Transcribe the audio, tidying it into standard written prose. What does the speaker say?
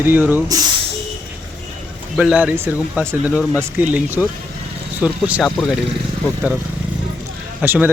ಹಿರಿಯೂರು, ಬಳ್ಳಾರಿ, ಸಿರುಗುಪ್ಪ, ಸಿಂಧನೂರು, ಮಸ್ಕಿ, ಲಿಂಗಸೂರು, ಸುರ್ಪುರ್, ಶಾಪುರ್ ಗಾಡಿ ನೋಡಿ ಹೋಗ್ತಾರದು. ಅಶ್ವಮೇಧ.